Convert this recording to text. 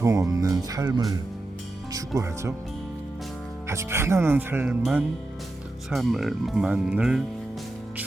없는 삶을 추구하죠. 아주 편안한 삶만을.